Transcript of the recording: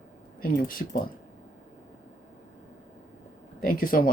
160번. Thank you so much.